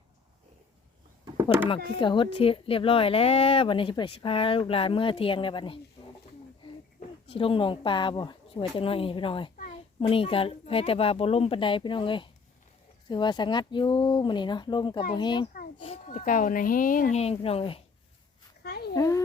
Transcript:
หดหมักพริกกะหดที่เรียบร้อยแล้วบัดนี้สิไปสิพาลูกหลานเมื่อเที่ยงแล้วบัดนี้ สิลงหนองปลาบ่สวยจังหน่อยนี่พี่น้องเอ้ย มื้อนี้ก็ใครแต่ว่าบ่ล่มปานใดพี่น้องเอ้ย ถือว่าสงัดอยู่มื้อนี้เนาะลมกับบ่แห้ง แต่เก่านะแห้งแห้งพี่น้องเอ้ย